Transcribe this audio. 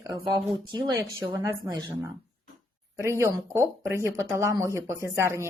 Вагу тіла, якщо вона знижена. Прийом КОК при гіпоталамо-гіпофізарній